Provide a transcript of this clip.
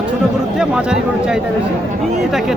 ছোট গরুর চেয়ে মাঝারি গরুর চাহিদা বেশি। এটা।